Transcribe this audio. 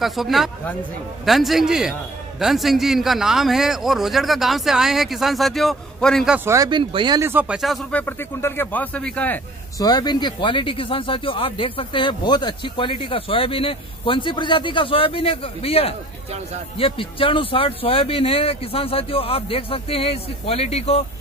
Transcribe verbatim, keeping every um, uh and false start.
का शुभ नाम? धन सिंह। धन सिंह जी, धन सिंह जी इनका नाम है और रोजड़ का गांव से आए हैं किसान साथियों। और इनका सोयाबीन बयालीस सौ पचास रुपए प्रति क्विंटल के भाव से बिका है। सोयाबीन की क्वालिटी किसान साथियों आप देख सकते हैं, बहुत अच्छी क्वालिटी का सोयाबीन है। कौन सी प्रजाति का सोयाबीन है भैया? ये पिचाणु साठ सोयाबीन है किसान साथियों, आप देख सकते हैं इसकी क्वालिटी को।